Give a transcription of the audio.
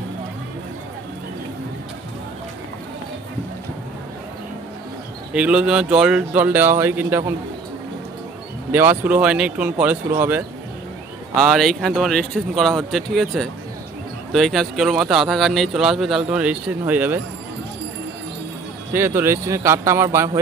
এগুলো তোমার জল জল দেওয়া হয়, কিন্তু এখন দেওয়া শুরু হয়নি, একটু পরে শুরু হবে। আর এইখানে তোমার রেজিস্ট্রেশন করা হচ্ছে, ঠিক আছে। তো এইখানে কেবলমাত্র আধার কার্ড নিয়ে চলে আসবে, তাহলে তোমার রেজিস্ট্রেশন হয়ে যাবে, ঠিক আছে। তো রেজিস্ট্রেশন কার্ডটা আমার হয়ে।